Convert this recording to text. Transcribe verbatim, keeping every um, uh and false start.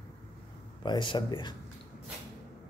Vai saber.